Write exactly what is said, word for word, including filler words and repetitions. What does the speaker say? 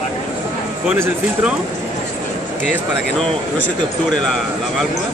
Pones el filtro, que es para que no, no se te obture la, la válvula.